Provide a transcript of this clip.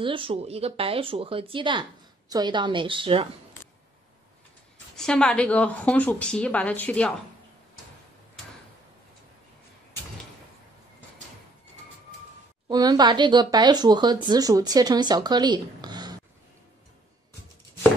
紫薯、一个白薯和鸡蛋，做一道美食。先把这个红薯皮把它去掉。我们把这个白薯和紫薯切成小颗粒。